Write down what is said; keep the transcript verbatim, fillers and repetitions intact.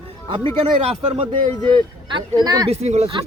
আপনি কেন এই রাস্তার মধ্যে এই যে এরকম বিশৃঙ্খলা সৃষ্টি?